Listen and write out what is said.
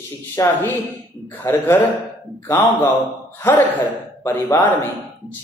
शिक्षा ही घर घर, गांव गांव, हर घर परिवार में।